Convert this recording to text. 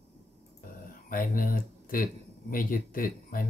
Minor third, major third, minor.